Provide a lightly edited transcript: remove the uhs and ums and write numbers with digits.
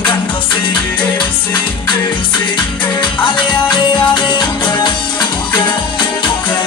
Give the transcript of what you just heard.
Danser, danser, danser. Allez, allez, allez.